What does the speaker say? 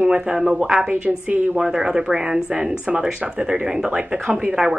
With a mobile app agency, one of their other brands, and some other stuff that they're doing. But like the company that I work